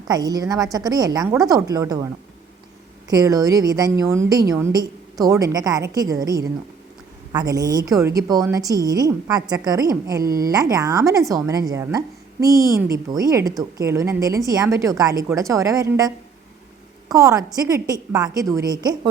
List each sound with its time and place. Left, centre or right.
0.1 s a woman's voice: centre
3.1 s a woman's voice: centre
10.2 s speech: right
10.5 s a woman's voice: centre